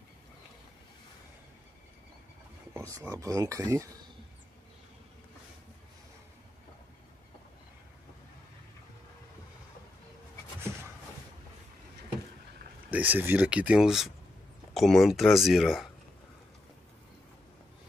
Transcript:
Umas alavancas aí. Daí você vira aqui, tem os comandos traseiro, ó.